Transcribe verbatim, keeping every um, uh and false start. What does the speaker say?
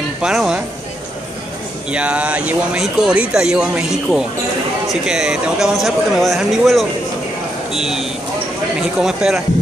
En Panamá. Ya llego a México ahorita, llego a México. Así que tengo que avanzar porque me va a dejar mi vuelo. Y México me espera.